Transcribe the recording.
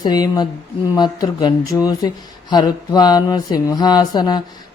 శ్రీమతృగంజూసి హరుత్వాన్సింహాసన.